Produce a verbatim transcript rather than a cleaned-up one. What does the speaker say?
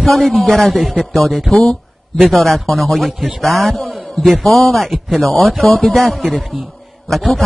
سال دیگر از استبداد تو، وزارتخانه های کشور، دفاع و اطلاعات را به دست گرفتی و تو.